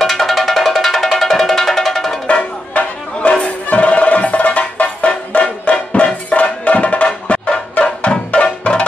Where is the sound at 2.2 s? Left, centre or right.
Left.